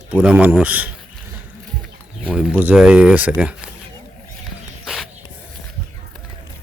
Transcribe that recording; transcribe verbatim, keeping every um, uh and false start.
পুরা মানুষ ওই বুঝাই গেছে।